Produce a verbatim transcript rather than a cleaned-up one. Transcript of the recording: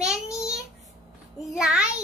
Many lights.